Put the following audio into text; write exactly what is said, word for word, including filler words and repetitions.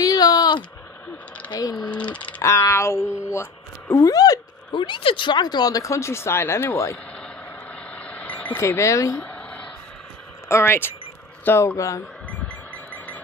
Hey, ow. What? Who needs a tractor on the countryside anyway? Okay, really? Alright. So gone.